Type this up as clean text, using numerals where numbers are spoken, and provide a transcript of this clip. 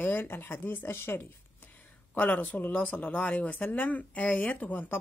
الحديث الشريف. قال رسول الله صلى الله عليه وسلم: آية هو.